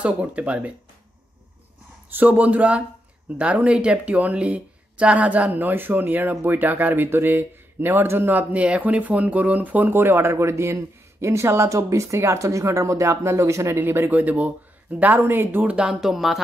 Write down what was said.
করতে পারবে। সো বন্ধুরা, দারুণ এই ট্যাবটি অনলি 4999 টাকার ভিতরে নেওয়ার জন্য আপনি এখনই ফোন করুন, ফোন করে অর্ডার করে দিন। ইনশাল্লাহ 24 থেকে 48 ঘন্টার মধ্যে আপনার লোকেশনে ডেলিভারি করে দেবো। দারুণ এই দুর্দান্ত মাথা।